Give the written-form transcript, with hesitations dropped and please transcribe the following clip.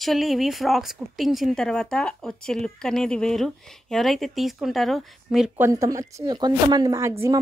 Actually ఇవి frocks కుట్టించిన తర్వాత వచ్చే లుక్ అనేది వేరు. ఎవరైతే తీసుకుంటారో మీరు కొంతమంది మ్యాక్సిమం.